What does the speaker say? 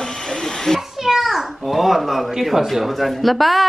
हो, ल ल। के खस्यो? ल, बाई।